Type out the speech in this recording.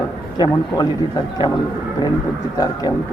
কেমন কোয়ালিটি, তার কেমন ব্রেন বুদ্ধি, তার কেমন।